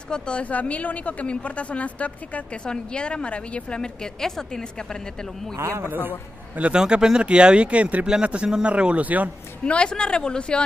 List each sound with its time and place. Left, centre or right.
0.1 s a woman's voice: centre
5.6 s a man's voice: right
5.9 s a man's voice: right
6.7 s speech: centre; by 9.3 s right
9.7 s a woman's voice: centre